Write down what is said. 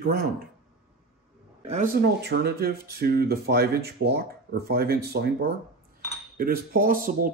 Ground. As an alternative to the 5-inch block or 5-inch sine bar, it is possible